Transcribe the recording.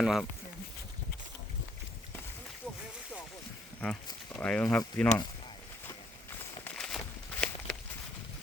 นบ่ครับ เอาไปครับพี่น้อง